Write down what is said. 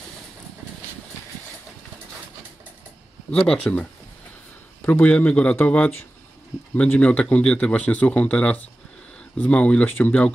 Zobaczymy. Próbujemy go ratować. Będzie miał taką dietę właśnie suchą teraz, z małą ilością białka.